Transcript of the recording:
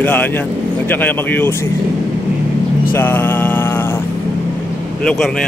Kabilaan yan. Nandiyan kaya mag-UC sa lugar na yan.